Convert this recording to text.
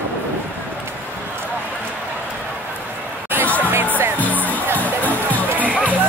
Made sense.